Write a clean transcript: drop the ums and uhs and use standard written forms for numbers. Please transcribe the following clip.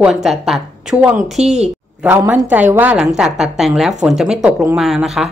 ควรจะตัดช่วงที่เรามั่นใจว่าหลังจากตัดแต่งแล้วฝนจะไม่ตกลงมานะคะ